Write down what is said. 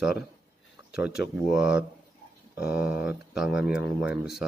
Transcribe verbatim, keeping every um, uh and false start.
Cocok buat uh, tangan yang lumayan besar.